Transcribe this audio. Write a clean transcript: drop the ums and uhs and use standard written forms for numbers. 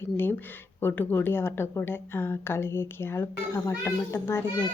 പിന്നെയും കൂട്ടുകൂടി അവരുടെ കൂടെ കളിയൊക്കെ. ആൾ വട്ടം വട്ടം നാരങ്ങ.